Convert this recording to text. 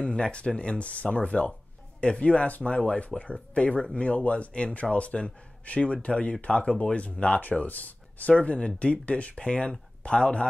Nexton in Summerville. If you asked my wife what her favorite meal was in Charleston, she would tell you Taco Boy's nachos. Served in a deep dish pan, piled high.